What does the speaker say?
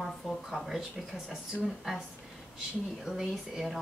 Full coverage because as soon as she lays it